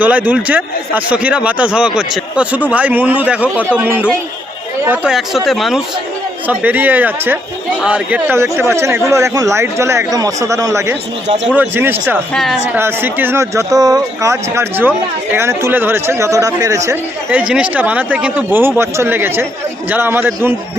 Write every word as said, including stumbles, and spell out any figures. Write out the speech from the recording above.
দোলায় দুলছে আর সখীরা বাতাস হাওয়া করছে। তো শুধু ভাই মুন্ডু দেখো, কত মুন্ডু, কত একসাথে মানুষ সব বেরিয়ে যাচ্ছে। আর গেটটাও দেখতে পাচ্ছেন, এগুলো এখন লাইট জ্বলে একদম অসাধারণ লাগে পুরো জিনিসটা। আহ, শ্রীকৃষ্ণ যত কাজ কার্য এখানে তুলে ধরেছে যতটা পেরেছে। এই জিনিসটা বানাতে কিন্তু বহু বছর লেগেছে। যারা আমাদের।